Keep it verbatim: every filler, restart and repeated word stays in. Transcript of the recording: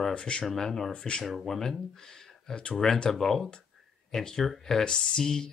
A fisherman or a fisherwoman uh, to rent a boat. And here, uh, sea.